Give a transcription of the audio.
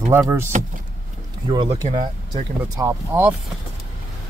The levers, you are looking at taking the top off.